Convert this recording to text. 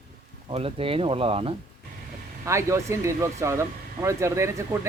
അതുപോലെ തേനും ഉള്ളതാണ്. ഹായ്, ജോസിയൻ ഗ്രീൻ ബ്ലോക്ക് സ്വാഗതം. നമ്മൾ ചെറുതേനീച്ചക്കൂടിനെ.